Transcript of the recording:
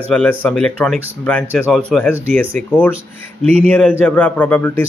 As well as some electronics branches also has DSA course. Linear algebra, probability.